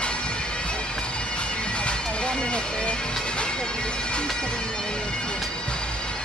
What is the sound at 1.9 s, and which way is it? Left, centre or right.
Bagpipes, left.